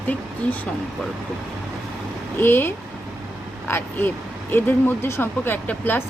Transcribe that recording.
কি সম্পর্ক? এ আর এফ, এদের মধ্যে সম্পর্ক একটা প্লাস।